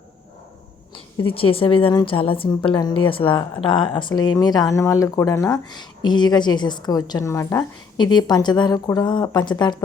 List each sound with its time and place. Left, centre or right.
1.3 s a woman's voice: left